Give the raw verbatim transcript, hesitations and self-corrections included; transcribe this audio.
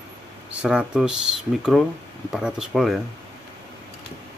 seratus mikro empat ratus volt ya.